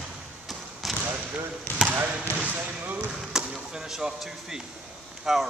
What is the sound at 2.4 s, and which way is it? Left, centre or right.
Speech, right.